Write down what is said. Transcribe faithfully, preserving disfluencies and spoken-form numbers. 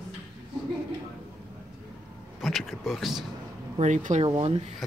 Bunch of good books. Ready Player One.